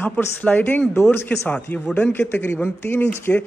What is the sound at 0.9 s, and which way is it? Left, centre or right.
Speech, left.